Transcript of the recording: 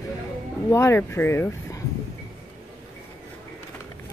Waterproof.